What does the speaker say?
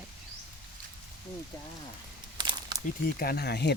นี่จ้า วิธีการหาเห็ด